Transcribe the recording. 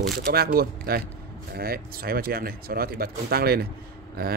Cho các bác luôn. Đây. Đấy, xoáy vào cho em này, sau đó thì bật công tắc lên này. Đấy.